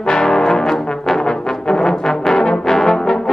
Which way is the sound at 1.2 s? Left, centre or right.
Centre.